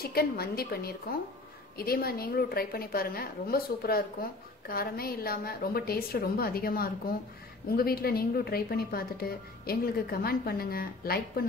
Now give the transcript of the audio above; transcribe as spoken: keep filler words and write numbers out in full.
Chicken மந்தி பண்ணியிருக்கோம். இதே மாதிரி நீங்களும் ட்ரை பண்ணி பாருங்கள், ரொம்ப சூப்பராக இருக்கும். காரமே இல்லாமல் ரொம்ப டேஸ்ட்டு ரொம்ப அதிகமாக இருக்கும். உங்கள் வீட்டில் நீங்களும் ட்ரை பண்ணி பார்த்துட்டு எங்களுக்கு கமெண்ட் பண்ணுங்கள், லைக் பண்ணுங்கள்.